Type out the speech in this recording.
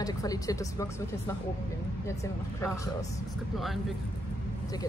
Die Qualität des Vlogs wird jetzt nach oben gehen. Jetzt sehen wir noch crackig aus. Es gibt nur einen Weg. Der geht.